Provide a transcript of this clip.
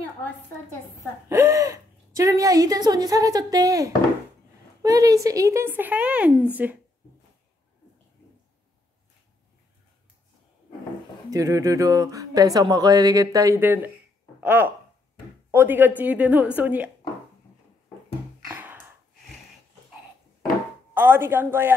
없어졌어. 제레미야, 이든 손이 사라졌대. Where is Eden's hands? 두루루루 뺏어 먹어야 되겠다, 이든. 어디 갔지, 이든 손이? 어디 간 거야?